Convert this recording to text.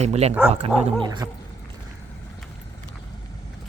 มื้อแลงก็พ้อกันอยู่ตรงนี้แหละครับ